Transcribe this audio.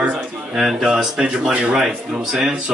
and spend your money right. You know what I'm saying? So.